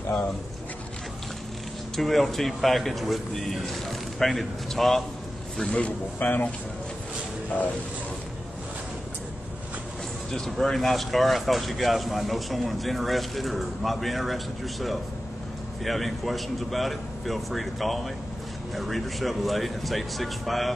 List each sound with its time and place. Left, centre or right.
2.0 s speech: centre
5.7 s a man's voice: left
10.3 s speech: centre